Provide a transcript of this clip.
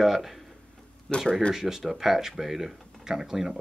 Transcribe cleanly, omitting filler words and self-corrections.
Got this right here is just a patch bay to kind of clean up my